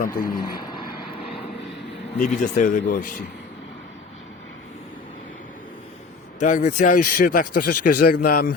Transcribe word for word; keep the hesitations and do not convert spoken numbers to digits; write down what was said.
Tamtej linii. Nie widzę z tej odległości. Tak więc ja już się tak troszeczkę żegnam.